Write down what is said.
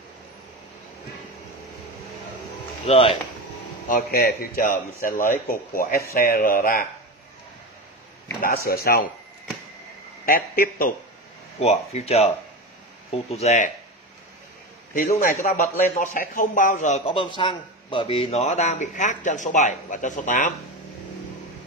Rồi, ok, Future mình sẽ lấy cục của SCR ra. Đã sửa xong. Test tiếp tục của Future Future. Thì lúc này chúng ta bật lên nó sẽ không bao giờ có bơm xăng, bởi vì nó đang bị khác chân số 7 và chân số 8.